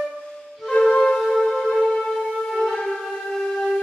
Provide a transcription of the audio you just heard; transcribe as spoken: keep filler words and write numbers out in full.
(no speech)